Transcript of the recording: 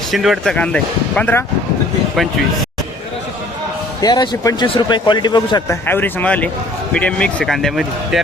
शिंदवडचा कांदा आहे. 1525, 1325 रुपये. क्वालिटी बघू शकता, ॲव्हरेज माल आहे, मीडियम मिक्स आहे कांद्यामध्ये.